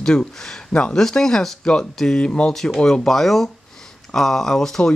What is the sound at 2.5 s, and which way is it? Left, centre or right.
Speech, centre.